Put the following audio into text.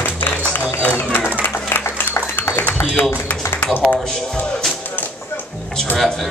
Excellent opener that healed the harsh traffic.